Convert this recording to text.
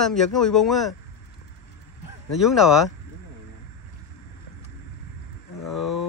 Em giật nó bị bung á. Nó dướng đâu hả?